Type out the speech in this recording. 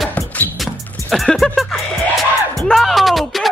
No!